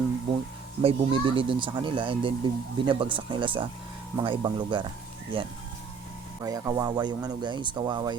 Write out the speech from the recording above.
May bumibili dun sa kanila and then binabagsak nila sa mga ibang lugar. Yan. Kaya kawawa yung ano guys, kawawa.